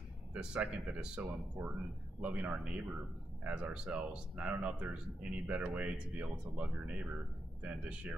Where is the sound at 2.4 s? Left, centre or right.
Centre.